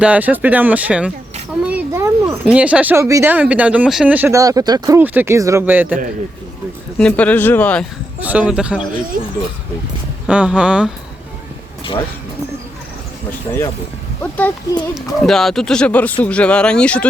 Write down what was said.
Да, зараз підемо в машину. А ми йдемо? Ні, ще обійдемо і підемо до машини, ще далеко, треба круг такий зробити. Не переживай. Все буде хорошо. Ага. Бачиш? Смачне яблуко. Отакий. Да, тут уже барсук живе. Раніше тут.